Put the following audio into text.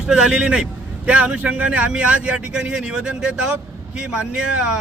झालेली नाही. त्या अनुषंगाने आम्ही आज या ठिकाणी हे निवेदन देत आहोत की माननीय.